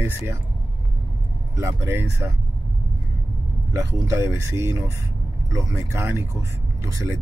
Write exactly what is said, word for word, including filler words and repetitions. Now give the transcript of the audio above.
Iglesia, la prensa, la junta de vecinos, los mecánicos, los